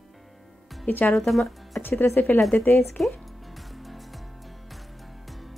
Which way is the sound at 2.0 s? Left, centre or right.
Left.